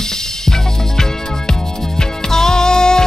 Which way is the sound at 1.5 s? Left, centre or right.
Centre.